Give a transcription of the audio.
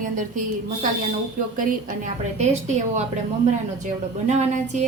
અંદરથી મસાલિયાનો ઉપયોગ કરી અને આપણે ટેસ્ટી એવો આપણે મમરાનો ચેવડો બનાવવાના છીએ.